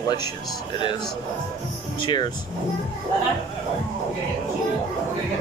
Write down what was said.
Delicious it is. Cheers.